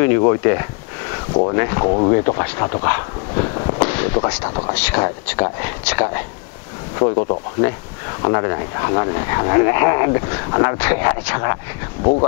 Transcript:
由に動いて、こうね、こう上とか下とか、上とか下とか、近い近い近い、そういうことね。離れない離れない離れない、離れてやれちゃうから。僕は。